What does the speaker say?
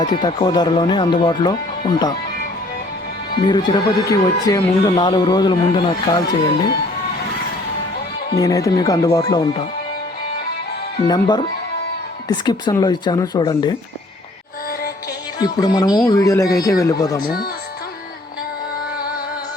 అతి తక్కువ ధరలోనే అందుబాటులో ఉంటా. మీరు తిరుపతికి వచ్చే ముందు 4 రోజుల ముందు నాకు కాల్ చేయండి, నేనైతే మీకు అందుబాటులో ఉంటా. నెంబర్ డిస్క్రిప్షన్లో ఇచ్చాను, చూడండి. ఇప్పుడు మనము వీడియోలోకి అయితే వెళ్ళిపోతాము.